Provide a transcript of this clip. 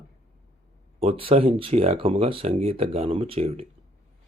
ఉత్సహించి ఏకముగా సంగీత గానము చేయుడి.